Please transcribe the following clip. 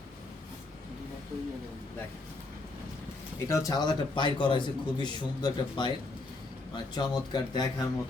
দেখেন, এটা হচ্ছে আলাদা একটা পায়ের করা হয়েছে, খুবই সুন্দর একটা পায়ের, মানে চমৎকার দেখার মতো।